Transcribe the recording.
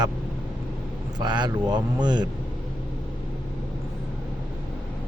บ ฟ้าหลัวมืด